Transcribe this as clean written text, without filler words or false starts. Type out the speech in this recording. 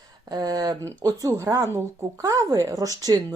Оцю гранулку кави розчинну.